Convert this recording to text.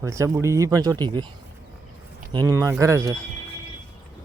હવે ચબુડી એ પણ ચોટી ગઈ, એની માં ઘરે છે.